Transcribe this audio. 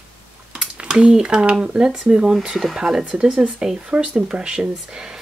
Let's move on to the palette. So this is a first impressions.